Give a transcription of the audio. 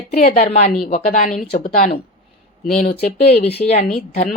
క్షత్రియ ధర్మాన్ని ఒకదానిని చెబుతాను. నేను చెప్పే ఈ విషయాన్ని ధర్మ.